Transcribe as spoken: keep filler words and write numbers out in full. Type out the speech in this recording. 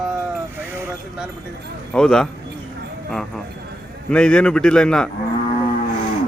ಐನೂರು ವರ್ಷದ ಮೇಲೆ ಬಿಟ್ಟಿದ್ದೀನಿ. ಹೌದಾ? ಹಾಂ ಹಾಂ ಇನ್ನು ಇದೇನು ಬಿಟ್ಟಿಲ್ಲ ಇನ್ನು.